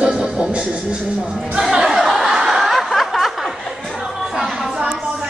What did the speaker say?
同时出生吗？